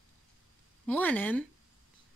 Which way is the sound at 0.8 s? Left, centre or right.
Centre.